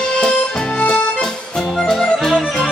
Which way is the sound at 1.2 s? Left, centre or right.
Centre.